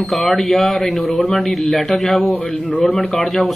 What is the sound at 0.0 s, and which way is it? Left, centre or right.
Speech, centre.